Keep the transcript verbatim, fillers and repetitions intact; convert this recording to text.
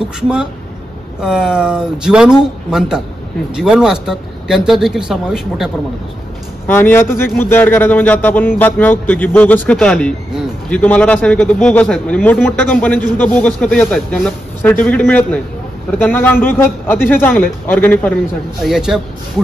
सूक्ष्म अ, जीवाणू म्हणतात, जीवाणू असतात, त्यांचा देखील समावेश मोठ्या प्रमाणात असतो. हा, आणि यातच एक मुद्दा ॲड करायचा म्हणजे आता आपण बातम्या बघतो की बोगस खतं आली, जी तुम्हाला रासायनिक खतं बोगस आहेत, म्हणजे मोठमोठ्या कंपन्यांची सुद्धा बोगस खतं येत आहेत, ज्यांना सर्टिफिकेट मिळत नाही, तर त्यांना गांडूळ खत अतिशय चांगलं आहे ऑर्गॅनिक फार्मिंगसाठी. याच्या.